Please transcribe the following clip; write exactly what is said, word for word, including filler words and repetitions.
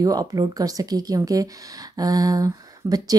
Upload कर सकी, क्योंकि बच्चे।